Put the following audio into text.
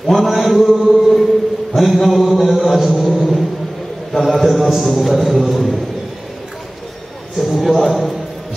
On a un grand rôle à jouer dans l'alternance démocratique de notre pays. C'est pourquoi.